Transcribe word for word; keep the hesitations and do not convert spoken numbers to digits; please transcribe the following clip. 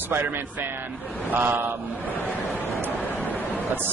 Spider-Man fan. Um, let's